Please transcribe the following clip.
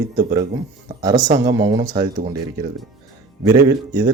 பிறகும் அரசாங்கம் மௌனம் சாதித்து கொண்டிருக்கிறது. விரைவில்.